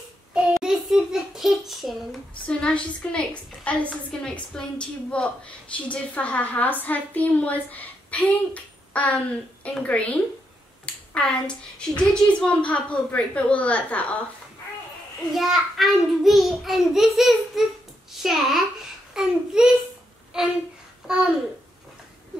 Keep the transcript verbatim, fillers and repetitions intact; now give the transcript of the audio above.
This is the kitchen. So now she's gonna, Ellis is gonna explain to you what she did for her house. Her theme was pink um, and green. And she did use one purple brick, but we'll let that off. Yeah, and we, and this is the chair, and this, and um,